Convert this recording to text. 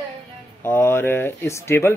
और इस टेबल।